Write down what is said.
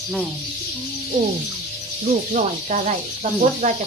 แม่น โอ้ ลูกน้อยก็ได้ ปรากฏว่าเจ้า